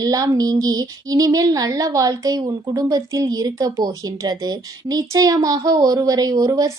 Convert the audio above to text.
எல்லாம் நீங்கி இனிமேல் நல்ல வாழ்க்கை உன் குடும்பத்தில் இருக்க போகின்றது. நிச்சயமாக ஒருவரை ஒருவர்.